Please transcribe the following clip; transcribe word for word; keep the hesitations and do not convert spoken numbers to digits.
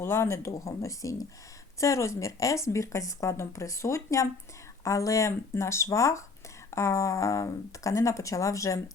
Була недовго в носінні. Це розмір S, бірка зі складом присутня, але на швах а, тканина почала вже.